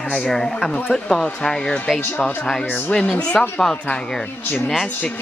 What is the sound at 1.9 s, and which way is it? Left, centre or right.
Speech, left.